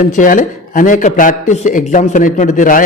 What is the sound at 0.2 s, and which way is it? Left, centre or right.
A man's voice, left.